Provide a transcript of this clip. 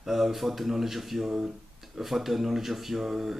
Without the knowledge of your